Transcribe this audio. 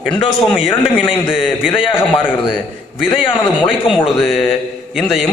Endosperm இரண்டும் இணைந்து விதையாக மாறுகிறது. விதையானது முளைக்கும் பொழுது இந்த